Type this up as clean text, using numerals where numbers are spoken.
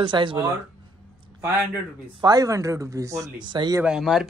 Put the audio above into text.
Size बोले। और 500 rupees. 500 rupees. Only. सही है भाई, MRP।